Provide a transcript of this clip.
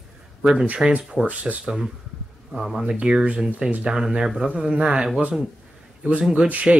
ribbon transport system on the gears and things down in there. But other than that, it was in good shape.